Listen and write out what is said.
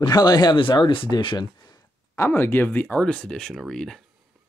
But now that I have this artist edition, I'm going to give the artist edition a read.